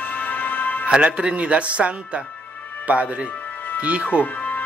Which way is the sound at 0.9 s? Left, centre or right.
Right.